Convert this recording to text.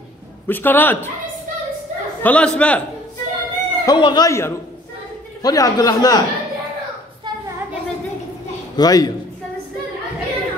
مش قرأت؟ خلاص بقى، هو غير. خد يا عبد الرحمن غير.